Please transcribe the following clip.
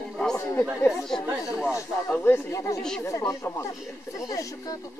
А Лисий був як пан команди.